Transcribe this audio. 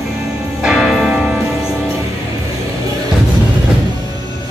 (no speech)